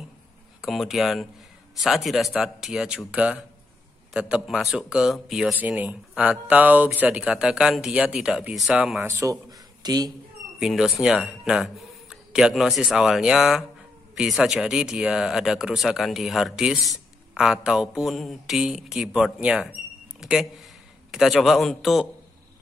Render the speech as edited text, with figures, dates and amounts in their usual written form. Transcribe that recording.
Kemudian saat di restart dia juga tetap masuk ke BIOS ini, atau bisa dikatakan dia tidak bisa masuk di Windows-nya. Nah, diagnosis awalnya bisa jadi dia ada kerusakan di hard disk ataupun di keyboardnya. Oke, kita coba untuk